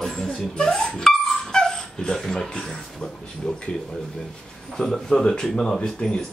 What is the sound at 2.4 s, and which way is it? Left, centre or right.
Speech, centre.